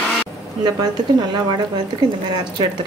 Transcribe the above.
இந்த பதத்துக்கு நல்லா வடை பதத்துக்கு இந்த மாதிரி அரைச்சி எடுத்துக்கலாம்.